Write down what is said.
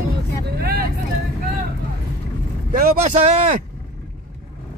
תן לו באסה, אה!